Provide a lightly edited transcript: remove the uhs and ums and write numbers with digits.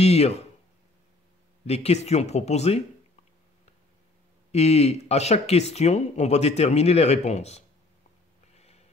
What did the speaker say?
Lire les questions proposées et à chaque question, on va déterminer les réponses.